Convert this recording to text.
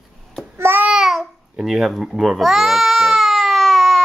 And you have more of a broad stroke.